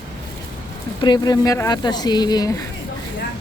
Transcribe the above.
Pre-premiere ata si.